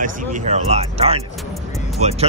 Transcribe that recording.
I see me here a lot. Darn it. But trust